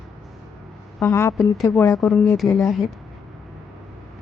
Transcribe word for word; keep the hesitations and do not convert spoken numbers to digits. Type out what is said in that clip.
पहा, आपण इथे गोळ्या करून घेतलेल्या आहेत.